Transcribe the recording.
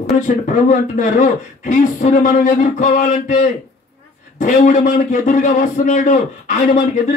ప్రభు అంటున్నారు, క్రీస్తుని మనం ఎదుర్కోవాలంటే దేవుడు మనకి ఎదురుగా వస్తున్నాడు. ఆయన మనకి ఎదురు.